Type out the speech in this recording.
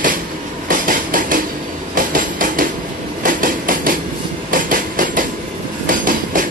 (no speech)